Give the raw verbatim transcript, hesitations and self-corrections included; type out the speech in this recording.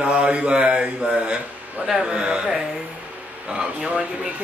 No, you lying, you lying. Whatever, Yeah. okay. You don't want to give me a